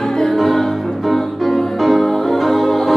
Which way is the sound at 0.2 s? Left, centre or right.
Centre.